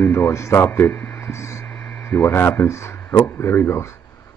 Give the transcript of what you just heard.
Even though I stopped it, let's see what happens. Oh, there he goes.